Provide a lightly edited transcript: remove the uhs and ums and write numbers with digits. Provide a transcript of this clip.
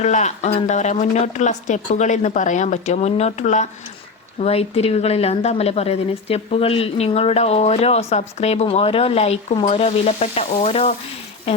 എന്താ പറയുക, മുന്നോട്ടുള്ള സ്റ്റെപ്പുകളിൽ എന്ന് പറയാൻ പറ്റുമോ? മുന്നോട്ടുള്ള വഴിത്തിരിവുകളിൽ എന്താ നമ്മളെ പറയുന്നതിന് സ്റ്റെപ്പുകളിൽ നിങ്ങളുടെ ഓരോ സബ്സ്ക്രൈബും ഓരോ ലൈക്കും ഓരോ വിലപ്പെട്ട ഓരോ.